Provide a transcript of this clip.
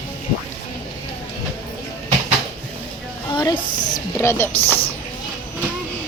RS Brothers.